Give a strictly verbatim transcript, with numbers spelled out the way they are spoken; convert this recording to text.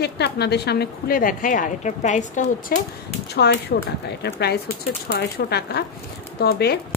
একটা আপনাদের সামনে খুলে দেখাই। আর এটার প্রাইসটা হচ্ছে ছয়শো টাকা। এটার প্রাইস হচ্ছে ছয়শো টাকা। তবে।